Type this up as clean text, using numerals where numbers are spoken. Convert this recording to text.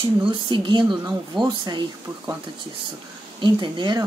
Continuo seguindo, não vou sair por conta disso. Entenderam?